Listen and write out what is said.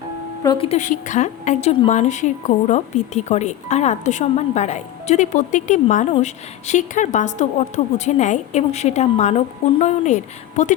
প্রকৃত শিক্ষা একজন মানুষের গৌরব বৃদ্ধি করে আর আত্মসম্মান বাড়ায়। যদি প্রত্যেকটি মানুষ শিক্ষার বাস্তব অর্থ বুঝে নেয় এবং সেটা মানব উন্নয়নের প্রতি।